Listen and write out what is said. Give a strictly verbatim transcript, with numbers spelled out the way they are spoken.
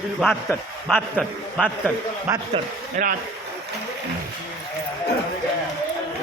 बहत्तर बहत्तर बहत्तर बहत्तर मेरा।